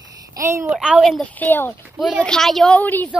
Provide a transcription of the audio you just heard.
And we're out in the field where the coyotes